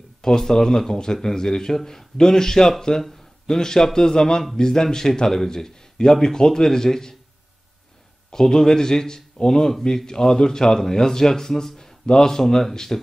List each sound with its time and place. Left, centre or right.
0.2 s a man's voice: centre
8.3 s a man's voice: centre